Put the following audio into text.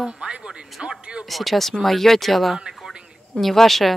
Сейчас мое тело, не ваше.